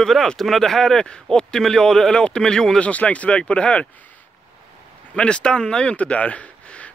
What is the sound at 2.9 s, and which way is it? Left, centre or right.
Speech, left.